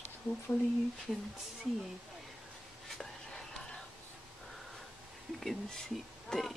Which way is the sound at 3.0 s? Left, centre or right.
Centre.